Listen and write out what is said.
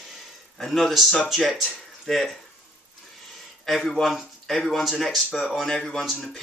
Another subject that everyone's an expert on, everyone's an